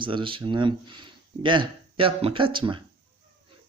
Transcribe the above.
Sarışınım. Gel yapma kaçma.